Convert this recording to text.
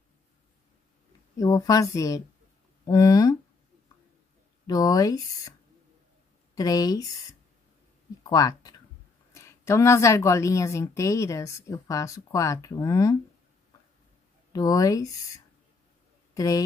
Eu vou fazer 1, 2, 3 e 4. Então, nas argolinhas inteiras, eu faço 4. 1, 2, 3.